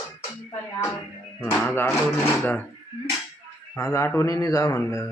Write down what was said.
दुपारी आवरलं. आज आठवणीने जा. आज आठवणीने जा म्हणलं.